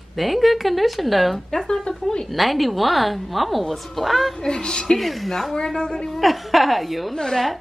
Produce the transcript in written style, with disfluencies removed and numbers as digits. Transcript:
They in good condition though. That's not the point. 91. Mama was fly. She is not wearing those anymore. You don't know that.